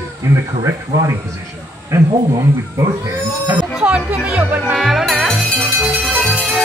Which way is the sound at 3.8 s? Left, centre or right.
Centre.